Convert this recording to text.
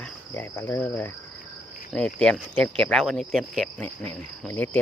ใหญ่เบ้อเร่อเลย นี่เตรียมเก็บแล้ววันนี้เตรียมเก็บนี่นี่วันนี้เตรียม